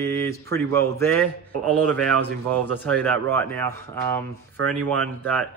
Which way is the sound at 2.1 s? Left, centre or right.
Right.